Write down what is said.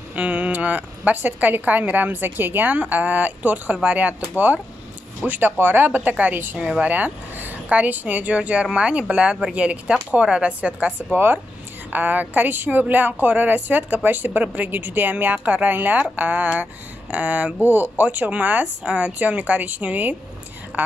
Барсеткали kameramizga kelgan, to'rt xil varianti bor. Uchta qora, bitta коричневый variant. Коричневый Giorgio Armani bilan birgalikda qora расцветка si bor. Коричневый bilan qora расцветка почти bir-biriga juda ham yaqin ranglar. Bu ochiq emas, темный коричневый.